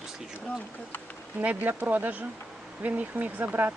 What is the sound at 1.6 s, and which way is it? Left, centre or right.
Speech, right.